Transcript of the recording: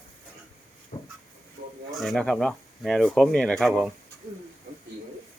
นี่นะครับเนาะแม่ลูกคมนี่แหละครับผม มันติง